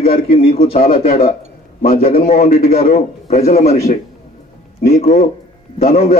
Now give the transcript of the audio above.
గారికి నీకు చాలా తేడా. మా జగన్మోహన్ రెడ్డి గారు ప్రజల మనిషి, నీకు ధనం.